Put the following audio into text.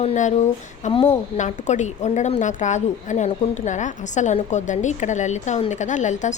ఉన్నారు? అమ్మో, నాటుకోడి వండడం నాకు రాదు అని అనుకుంటున్నారా? అస్సలు అనుకోద్దండి. ఇక్కడ లలిత ఉంది కదా, లలిత.